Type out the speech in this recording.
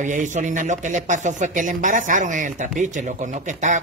Isolina lo que le pasó fue que le embarazaron en el trapiche, loco, no que estaba.